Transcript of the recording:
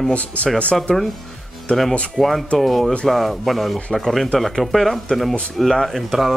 Tenemos Sega Saturn, tenemos cuánto es la corriente a la que opera, tenemos la entrada.